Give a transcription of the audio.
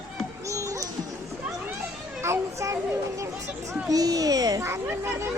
Anne sen benim elimi tut. Bir. Anne benim.